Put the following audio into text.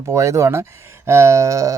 പോയതുമാണ്.